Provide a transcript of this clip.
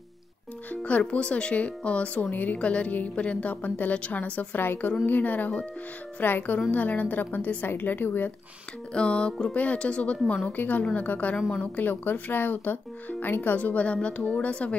खरपूस असे सोनेरी कलर येईपर्यंत आपण त्याला छान असं फ्राय करून घेणार आहोत. फ्राय करून झाल्यानंतर आपण ते साईडला ठेवूयात. कृपया ह्याच्यासोबत मनुके घालू नका, कारण मनुके लवकर फ्राय होतात आणि काजू बदामला थोडासा वेळ.